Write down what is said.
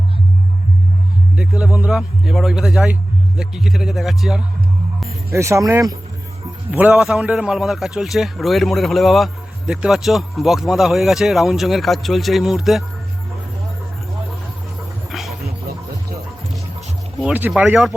দেখতে পেলে বন্ধুরা, এবার ওই পাশে যাই, দেখ কী কী সেটা দেখাচ্ছি। আর এই সামনে ভোলে বাবা সাউন্ডের মাল বাঁধার কাজ চলছে, রোয়ের মোড়ের ভোলে বাবা দেখতে পাচ্ছ, বক্স বাঁধা হয়ে গেছে, রাউন্ড চোঙের কাজ চলছে এই মুহূর্তে। করছি বাড়ি যাওয়ার।